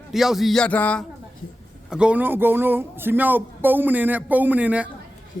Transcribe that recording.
တယောက်စီရပ်ထား။ အကုန်လုံး အကုန်လုံး ရှင်မြောက် ပုန်းမနေနဲ့၊ ပုန်းမနေနဲ့။